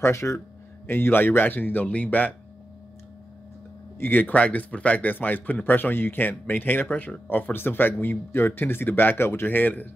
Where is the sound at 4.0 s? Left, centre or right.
Left.